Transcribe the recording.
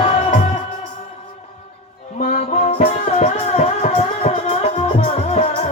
মা গো মা, মা গো মা।